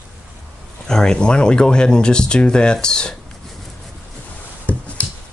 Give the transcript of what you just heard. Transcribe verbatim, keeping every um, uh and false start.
All right, why don't we go ahead and just do that.